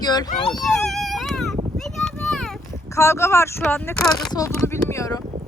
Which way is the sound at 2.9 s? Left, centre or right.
Centre.